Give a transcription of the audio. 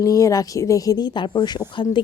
নিয়ে রেখে দিই। তারপর ওখান থেকে।